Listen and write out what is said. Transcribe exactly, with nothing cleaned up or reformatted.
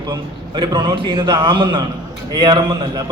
അപ്പം അവർ പ്രൊണൗൺസ് ചെയ്യുന്നത് ആമെന്നാണ്, A R M എന്നല്ല. അപ്പം.